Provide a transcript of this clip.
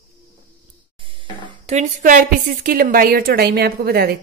तो in square pieces की लंबाई और चौड़ाई मैं आपको बता देती।